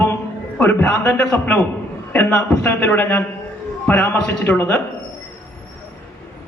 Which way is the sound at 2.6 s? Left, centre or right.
Left.